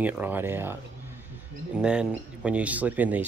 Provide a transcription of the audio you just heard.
It right out. And then when you slip in these